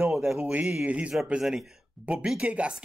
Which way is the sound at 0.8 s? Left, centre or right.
Right.